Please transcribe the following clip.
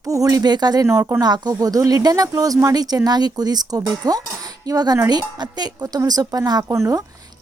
ಉಪ್ಪು ಹುಳಿ ಬೇಕಾದರೆ ನೋಡ್ಕೊಂಡು ಹಾಕೋಬೋದು. ಲಿಡ್ಡನ್ನು ಕ್ಲೋಸ್ ಮಾಡಿ ಚೆನ್ನಾಗಿ ಕುದಿಸ್ಕೋಬೇಕು. ಇವಾಗ ನೋಡಿ, ಮತ್ತೆ ಕೊತ್ತಂಬರಿ ಸೊಪ್ಪನ್ನು ಹಾಕ್ಕೊಂಡು.